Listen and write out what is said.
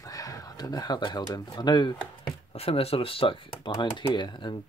I don't know how they're held in. I think they're sort of stuck behind here, and